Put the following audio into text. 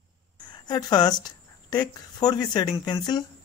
At first, take 4B shading pencil.